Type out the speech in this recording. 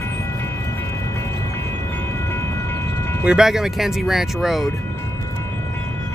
We're back at McKenzie Ranch Road.